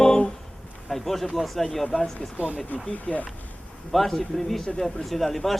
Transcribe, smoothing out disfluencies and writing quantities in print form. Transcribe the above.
Хай Боже благословення Йорданське сповнить не тільки ваші приміщення, де ви працюєте, але й ваші.